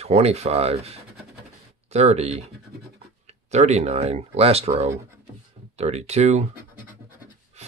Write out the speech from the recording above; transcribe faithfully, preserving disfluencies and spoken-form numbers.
twenty-five, thirty, thirty-nine, last row, thirty-two,